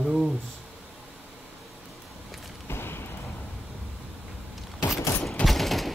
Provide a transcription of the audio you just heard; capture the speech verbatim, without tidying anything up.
Luz.